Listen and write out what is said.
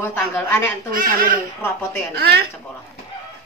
Tanggal anek tulisane ning rapote anek sekolah.